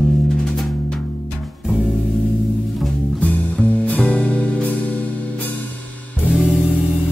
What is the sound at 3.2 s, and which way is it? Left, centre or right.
Music, left.